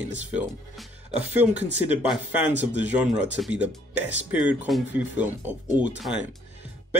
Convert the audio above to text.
In this film. A film considered by fans of the genre to be the best period kung fu film of all time.